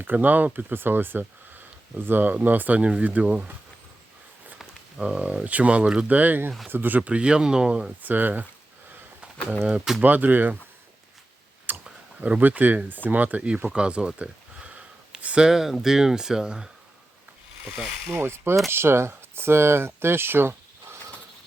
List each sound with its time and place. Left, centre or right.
0.0 s speech: right
5.0 s speech: centre
6.1 s speech: right
8.0 s speech: right
10.0 s speech: right
11.7 s clicking: right
12.2 s speech: right
13.7 s a sound: centre
15.4 s speech: centre
18.2 s speech: right